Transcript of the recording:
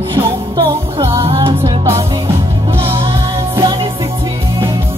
คงต้องลาเธอตอนนี้ลาเธอได้สักที